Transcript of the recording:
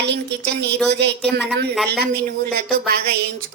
Kitchen. ఈ రోజు అయితే మనం నల్ల మినువులతో బాగా.